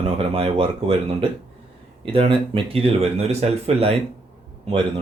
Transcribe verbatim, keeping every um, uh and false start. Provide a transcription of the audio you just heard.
മനോഹരമായ വർക്ക് വരുന്നുണ്ട്. ഇതാണ് മെറ്റീരിയൽ വരുന്നത്. ഒരു സെൽഫ് ലൈൻ വരുന്നുണ്ട്.